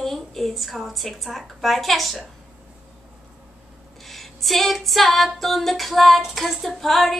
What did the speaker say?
Is called TikTok by Kesha. Tick tock on the clock, 'cause the party